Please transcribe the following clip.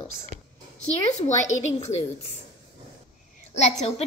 Here's what it includes. Let's open.